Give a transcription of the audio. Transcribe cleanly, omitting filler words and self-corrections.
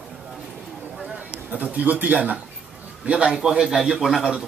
Na tũtigũtigana nĩgetha angĩkorwo he ngari ĩkuona kaũndũ.